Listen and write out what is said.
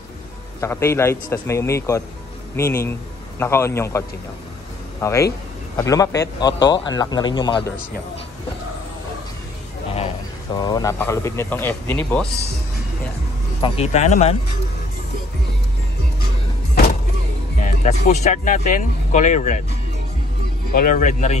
Tsaka taillights, tas may umikot, meaning naka-on yung kotse nyo. Okay? Pag lumapit, auto, unlock na rin yung mga doors nyo. Ayan. So, napakalupit nitong FD ni boss. Ayan. Pangkita naman. Ayan. Tapos push start natin, color red. Color red na rin.